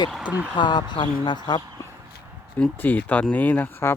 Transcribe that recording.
7 กุมภาพันธ์นะครับ ลิ้นจี่ตอนนี้นะครับ